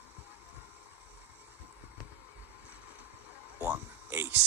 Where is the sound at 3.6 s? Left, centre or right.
Right.